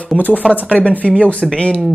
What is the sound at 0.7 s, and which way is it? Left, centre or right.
Speech, left.